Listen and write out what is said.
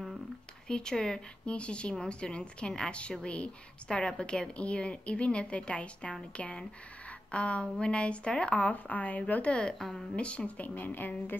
future UNCG Hmong students can actually start up again, even if it dies down again. When I started off, I wrote the mission statement, and this.